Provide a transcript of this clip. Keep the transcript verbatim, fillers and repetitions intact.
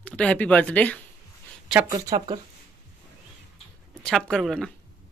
तो happy birthday. छाप कर छाप कर छाप कर बोला ना।